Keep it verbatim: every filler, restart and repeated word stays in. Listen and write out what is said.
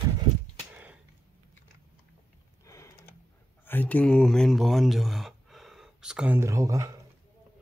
I think वो main भवन जो है उसका अंदर होगा।